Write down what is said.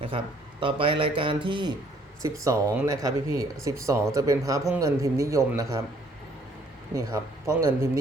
นะครับ ต่อไปรายการที่ 12 นะครับพี่ๆ12 จะเป็นพระพ่อเงินพิมพ์นิยมนะครับ นี่ครับพ่อเงินพิมพ์